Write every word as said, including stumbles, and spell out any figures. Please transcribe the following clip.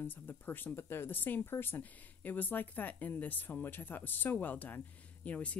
Of the person, but they're the same person. It was like that in this film, which I thought was so well done. You know, we see